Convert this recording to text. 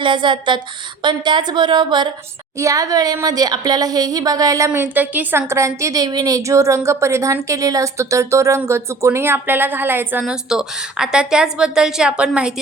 जातात. पण त्याचबरोबर या वेळेमध्ये आपल्याला हेही बघायला मिळतं की संक्रांती देवीने जो रंग परिधान केलेला असतो तर तो रंग चुकूनही आपल्याला घालायचा नसतो. आता त्याचबद्दलची आपण माहिती.